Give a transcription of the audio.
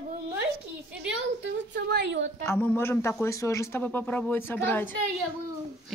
Был маленький, собирал три самолета. А мы можем такой тоже с тобой попробовать собрать. Когда я был?